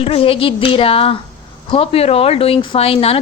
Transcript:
ಎಲ್ಲರೂ ಹೇಗಿದ್ದೀರಾ? Hope you're all doing fine. ನಾನು.